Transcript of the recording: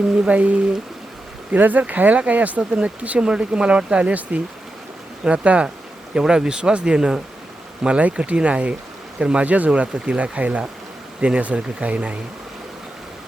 बाई, तिला जर खायला काही असतं तर नक्की 100% मला वाटतं आली असती. पण आता एवढा विश्वास देणं मलाही कठीण आहे, तर माझ्याजवळ आता तिला खायला देण्यासारखं काही नाही.